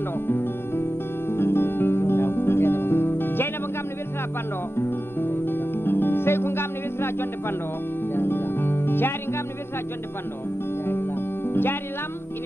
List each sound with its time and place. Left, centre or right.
0.3 s music: left
4.7 s music: left
10.9 s music: left